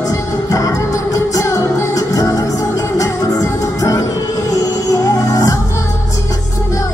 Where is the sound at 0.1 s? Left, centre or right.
Left.